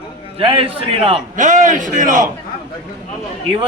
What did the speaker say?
ಜೈ ಶ್ರೀರಾಮ್. ಜೈ ಶ್ರೀರಾಮ್. ಇವತ್ತು.